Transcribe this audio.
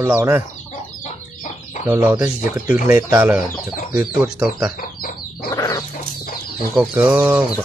Lầu nè, lầu lầu tới chỉ có từ lê ta là chỉ có từ tuột tàu ta không có cơ.